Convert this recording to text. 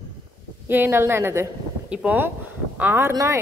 ஏனல்னா என்னது? இப்போ ஆர்னா.